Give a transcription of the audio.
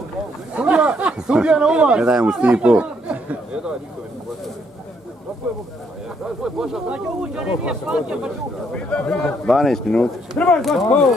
Sudija na ulaz. Ne daj mu Stipo. 12 minuta.